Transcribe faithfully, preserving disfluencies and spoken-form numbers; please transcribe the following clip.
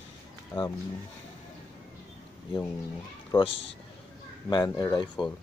Um, yung Crosman air rifle.